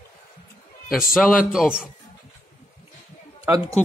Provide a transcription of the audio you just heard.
A salad of uncooked.